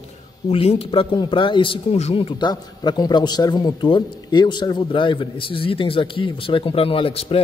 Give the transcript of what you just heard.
O link para comprar esse conjunto, tá? Para comprar o servomotor e o servo driver. Esses itens aqui você vai comprar no AliExpress.